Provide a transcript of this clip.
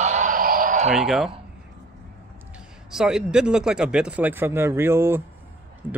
There you go. So it did look like a bit of like from the real.